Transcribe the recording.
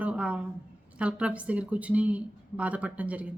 Collector office దగ్గర కూర్చుని బాధపడటం జరిగింది.